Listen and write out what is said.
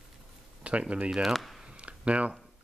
Take the lead out. Now,